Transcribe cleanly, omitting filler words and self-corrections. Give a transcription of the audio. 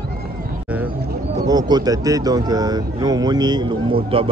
Tokokota te, donc no omoni moto.